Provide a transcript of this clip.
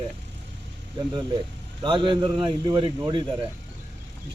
ಜನರಲ್ಲಿ ರಾಘವೇಂದ್ರನ ಇಲ್ಲಿವರೆಗೆ ನೋಡಿದ್ದಾರೆ.